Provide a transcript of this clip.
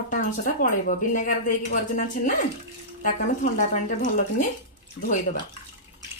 ଖଟା ଅଂଶଟା ପଳେଇବ। ଭିନେଗାର ଦେଇକି କରିଛେ ନା ଛେନା, ତାକୁ ଆମେ ଥଣ୍ଡା ପାଣିରେ ଭଲ କିନି ଧୋଇଦେବା।